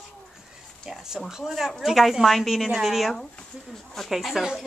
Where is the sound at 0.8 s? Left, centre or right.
Centre.